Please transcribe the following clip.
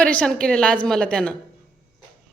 परेशान केलेलं आज मला त्यानं.